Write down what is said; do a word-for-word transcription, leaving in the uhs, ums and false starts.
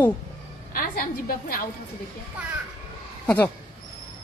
ଆସେ, ଆମେ ଯିବା ପୁଣି ଆଉ ଥରେ ଦେଖିବା। ଆସ।